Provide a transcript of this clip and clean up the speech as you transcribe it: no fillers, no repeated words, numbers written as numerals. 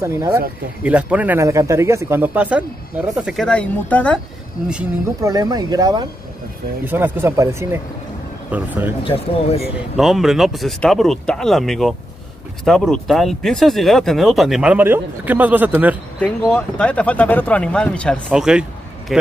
Ni nada. Exacto. Y las ponen en alcantarillas y cuando pasan, la rata se queda inmutada, sin ningún problema, y graban. Perfecto. Y son las que usan para el cine. Perfecto. Muchas, ¿cómo ves? No, hombre, no, pues está brutal, amigo. Está brutal. ¿Piensas llegar a tener otro animal, Mario? ¿Qué más vas a tener? Todavía te falta ver otro animal, mi Charles. Ok.